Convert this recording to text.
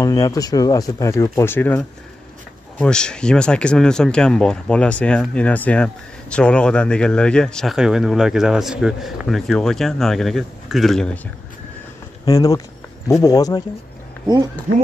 Olinyapti shu asr payti ko'p qolishi kerak mana. Xo'sh, 28 million so'm kam bor. Bolasi ham, enasi ham chiroyli odam deganlarga shaqa yo'q. Endi bularga заводской buniki yo'q ekan, nariginiki kuydirilgan ekan. Endi bu bo'g'ozmi ekan? Bu.